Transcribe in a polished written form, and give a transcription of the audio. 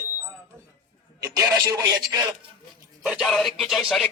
हे 1300 रुपये एच कर. बरं, 4041 साडे.